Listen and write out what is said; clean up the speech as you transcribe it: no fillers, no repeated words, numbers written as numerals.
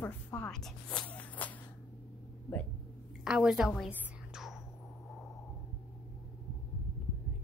Fought. But I was always.